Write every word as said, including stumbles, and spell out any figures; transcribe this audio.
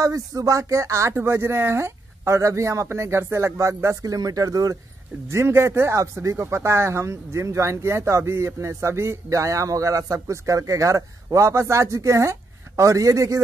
अभी सुबह के आठ बज रहे हैं और अभी हम अपने घर से लगभग दस किलोमीटर दूर जिम गए थे। आप सभी को पता है हम जिम ज्वाइन किए हैं, तो अभी अपने सभी व्यायाम वगैरह सब कुछ करके घर वापस आ चुके हैं। और ये देखिए।